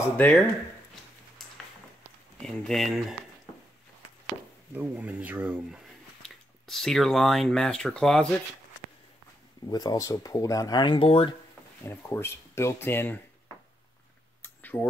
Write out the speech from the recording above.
There. And then the woman's room. Cedar lined master closet with also pull down ironing board and of course built-in drawer.